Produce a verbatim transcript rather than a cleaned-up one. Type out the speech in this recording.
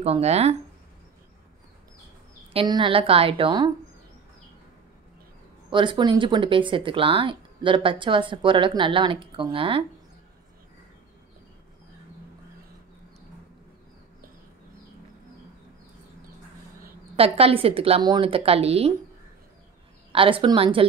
எண்ணெய் நல்லா காயட்டும். ஒரு ஸ்பூன் இஞ்சி பூண்டு பேஸ்ட் சேர்த்துக்கலாம். இதோட பச்சை வாசனை போகிற அளவுக்கு நல்லா வணக்கிக்கோங்க. தக்காளி சேர்த்துக்கலாம், மூணு தக்காளி. அரை ஸ்பூன் மஞ்சள்.